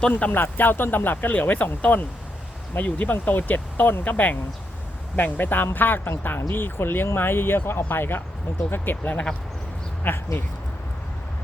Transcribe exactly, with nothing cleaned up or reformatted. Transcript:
ต้นตำรับเจ้าต้นตำรับก็เหลือไว้สองต้น มาอยู่ที่บางโตเจ็ดต้นก็แบ่ง แบ่งไปตามภาคต่างๆ ที่คนเลี้ยงไม้เยอะๆเขาเอาไปก็บางโตก็เก็บแล้วนะครับ อ่ะนี่